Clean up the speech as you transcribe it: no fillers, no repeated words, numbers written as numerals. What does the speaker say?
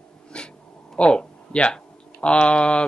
Oh, yeah.